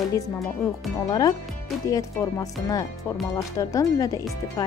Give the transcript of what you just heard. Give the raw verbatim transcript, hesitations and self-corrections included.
Metabolizmama uyğun olaraq bu diyet formasını formalaşdırdım və də istifadə.